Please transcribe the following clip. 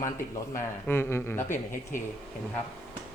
มันติดรถมา อืมอืมอืม แล้วเปลี่ยนเป็น HK เห็นไหมครับ